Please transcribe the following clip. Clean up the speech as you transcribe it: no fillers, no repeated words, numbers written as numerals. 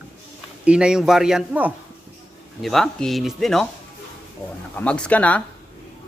Ina yung variant mo. Di ba? Kinis din, oh. Oh, nakamags ka na.